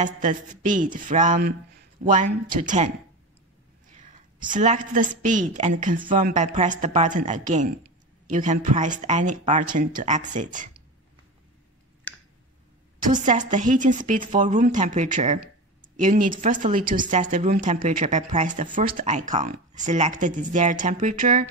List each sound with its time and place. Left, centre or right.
0.0 s speech: right
4.0 s speech: right
13.1 s speech: right